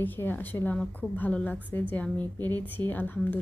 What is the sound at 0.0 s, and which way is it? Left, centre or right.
A woman's voice, centre.